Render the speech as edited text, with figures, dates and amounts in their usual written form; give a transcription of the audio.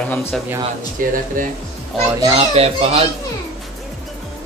हम सब यहाँ नीचे रख रहे हैं और यहाँ पे फहद।